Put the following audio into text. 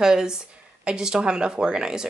Because I just don't have enough organizers.